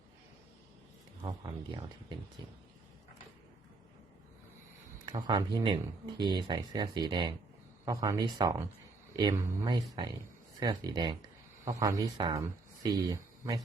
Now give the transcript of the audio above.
ข้อความเดียวที่เป็นจริง ข้อความที่1 T ใส่เสื้อสีแดง ข้อความที่2 M ไม่ใส่เสื้อสีแดง ข้อความที่3 C ไม่